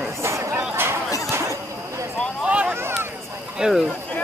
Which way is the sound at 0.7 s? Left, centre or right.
Right.